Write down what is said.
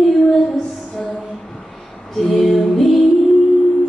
Ever stop, dear me.